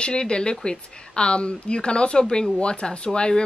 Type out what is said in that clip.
Especially the liquids. You can also bring water. So I